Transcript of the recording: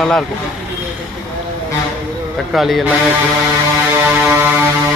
நல்லாயிருக்கும். தக்காளி எல்லாமே இருக்குது.